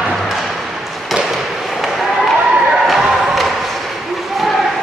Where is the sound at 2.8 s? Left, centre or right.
Centre.